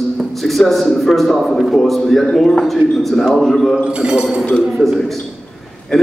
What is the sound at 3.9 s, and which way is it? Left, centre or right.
Speech, centre.